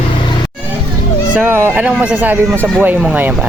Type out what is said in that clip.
So, anong masasabi mo sa buhay mo ngayon, pare?